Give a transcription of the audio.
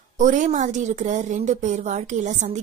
ஒரே மாதிரி இருக்கிற ரெண்டு பேர் வாழ்க்கையில சந்தி.